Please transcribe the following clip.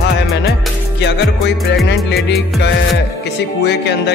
है मैंने कि अगर कोई प्रेग्नेंट लेडी का किसी कुएं के अंदर।